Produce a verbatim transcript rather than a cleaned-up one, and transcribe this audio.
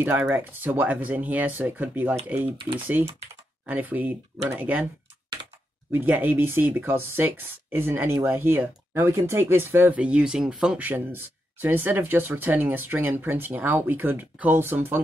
Redirect to whatever's in here, so it could be like A B C, and if we run it again, we'd get A B C because six isn't anywhere here. Now we can take this further using functions. So instead of just returning a string and printing it out, we could call some function.